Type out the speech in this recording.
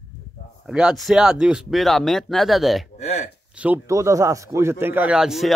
Agradecer a Deus primeiramente, né, Dedé? É. Sobre todas as coisas tem que agradecer.